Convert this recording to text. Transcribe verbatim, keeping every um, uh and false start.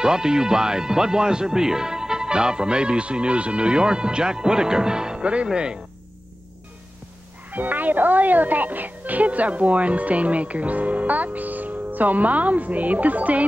Brought to you by Budweiser Beer. Now from A B C News in New York, Jack Whitaker. Good evening. I oil it. Kids are born stain makers. Oops. So moms need the stain.